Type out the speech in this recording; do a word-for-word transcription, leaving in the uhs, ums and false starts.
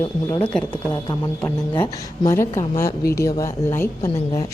உங்களோட கருத்துக்களை கமெண்ட் பண்ணுங்கள். மறக்காமல் வீடியோவை லைக் பண்ணுங்கள்.